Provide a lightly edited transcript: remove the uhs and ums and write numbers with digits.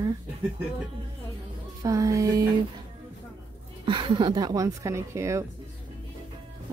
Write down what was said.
5. That one's kind of cute.